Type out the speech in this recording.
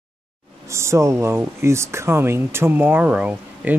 Solo is coming tomorrow.